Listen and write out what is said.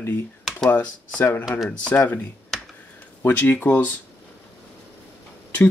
Plus 770, which equals